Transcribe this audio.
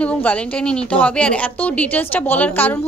এবং ভ্যালেন্টাইনে নিতে হবে। আর এত ডিটেলসটা বলার কারণ।